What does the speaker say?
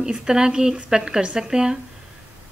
इस तरह की एक्सपेक्ट कर सकते हैं।